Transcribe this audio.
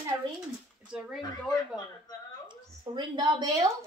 A ring. It's a Ring doorbell. A Ring doorbell?